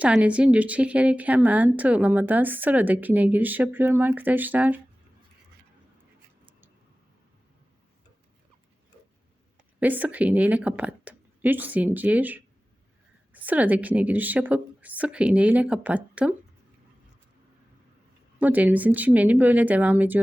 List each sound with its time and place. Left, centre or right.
0.0 s a woman's voice: centre
9.8 s a woman's voice: centre
18.3 s a woman's voice: centre